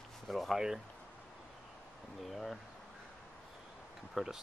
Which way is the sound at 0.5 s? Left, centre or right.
Centre.